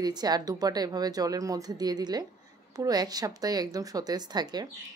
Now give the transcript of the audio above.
দিচ্ছি। আর দুপাটা এভাবে জলের মধ্যে দিয়ে দিলে পুরো এক সপ্তাহে একদম সতেজ থাকে।